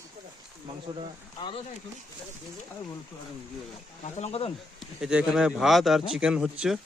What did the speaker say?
মাংসটা এই যে এখানে ভাত আর চিকেন হচ্ছে।